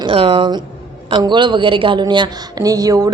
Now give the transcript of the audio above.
आंघोळ वगैरे घालून या. आणि एवढं.